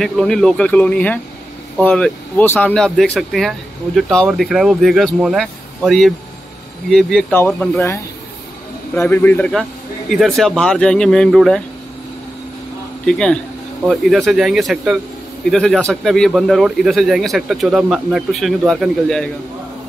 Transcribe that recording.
Colony local colony है। और वो सामने आप देख सकते हैं वो जो टावर दिख रहा है वो वेगस मॉल है। और ये भी एक टावर बन रहा है प्राइवेट बिल्डर का। इधर से आप बाहर जाएंगे, मेन रोड है, ठीक है। और इधर से जाएंगे सेक्टर, इधर से जा सकते हैं, अभी ये बंद है रोड। इधर से जाएंगे sector 14 metro station के द्वारका निकल जाएगा।